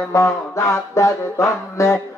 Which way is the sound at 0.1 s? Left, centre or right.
Left.